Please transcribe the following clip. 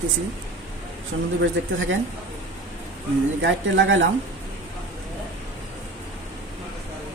সম্বন্ধে বেশ দেখতে থাকেন। গাইডটা লাগাইলাম।